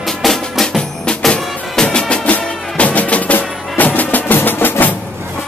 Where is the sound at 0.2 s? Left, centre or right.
Centre.